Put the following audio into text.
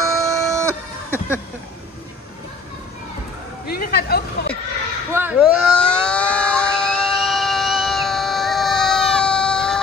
Vivi gaat ook gewoon.